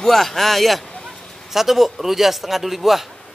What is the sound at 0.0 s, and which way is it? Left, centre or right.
Speech, centre.